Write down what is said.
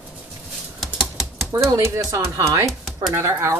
We're going to leave this on high for another hour.